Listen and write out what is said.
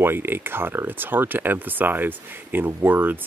Quite a cutter. It's hard to emphasize in words.